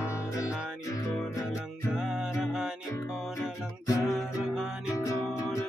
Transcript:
Daraanin ko na lang, daraanin ko na lang, daraanin ko na.